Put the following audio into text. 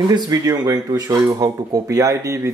In this video, I'm going to show you how to copy ID with